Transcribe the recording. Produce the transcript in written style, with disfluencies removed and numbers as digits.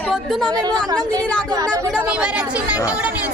పొద్దున మేము అన్నం తిని రాకుండా కూడా.